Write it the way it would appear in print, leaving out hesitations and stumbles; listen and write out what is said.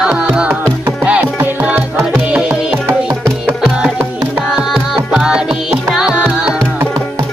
একলা ঘরে রইতে পারি না, পারি না।